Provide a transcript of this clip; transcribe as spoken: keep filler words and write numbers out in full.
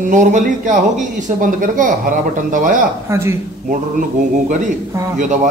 Normally क्या होगी, इसे बंद करके हरा बटन दबाया, हाँ जी, मोटर ने गू गू करी, हाँ। यो दबा।